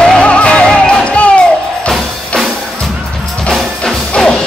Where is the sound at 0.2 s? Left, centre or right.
Left.